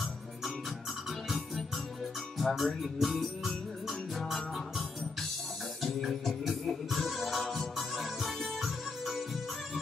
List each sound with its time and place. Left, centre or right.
2.3 s music: centre